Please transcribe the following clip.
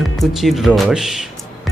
কুচির রস।